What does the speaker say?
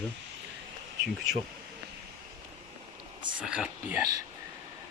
Çünkü çok sakat bir yer.